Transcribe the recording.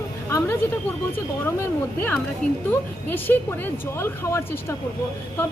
আমরা যেটা করব হচ্ছে গরমের মধ্যে আমরা কিন্তু বেশি করে জল খাওয়ার চেষ্টা করব। তবে।